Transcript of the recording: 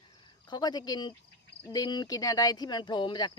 เขาก็จะกิน ดินกินอะไรที่มันโผล่มาจาก